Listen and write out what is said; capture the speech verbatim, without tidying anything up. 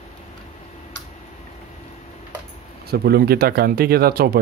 Sebelum kita ganti, kita coba.